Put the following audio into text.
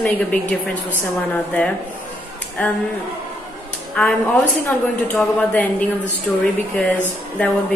Make a big difference for someone out there. I'm obviously not going to talk about the ending of the story because that would be